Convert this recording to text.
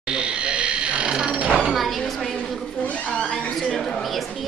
My name is Mariam Abdul Ghafoor. I am a student of BSc.